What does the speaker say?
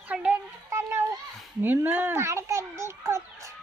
ಹೊಡೆದ ನಾವು. ನಿನ್ನ. ಪಾಡ್ಕಡ್ಡಿ ಕೊಚ್ಚ.